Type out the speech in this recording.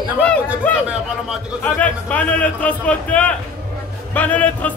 Avec Bano le transporteur. Bano le transporteur.